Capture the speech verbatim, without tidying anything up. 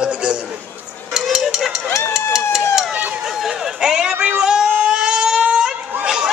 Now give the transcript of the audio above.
The game. Hey, everyone!